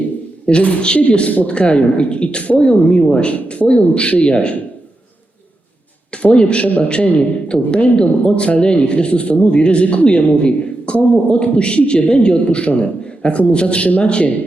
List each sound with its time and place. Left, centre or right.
0.4 s a man's voice: left
6.1 s a man's voice: left